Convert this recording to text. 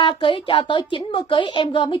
kg cho tới 90 kg em gom với.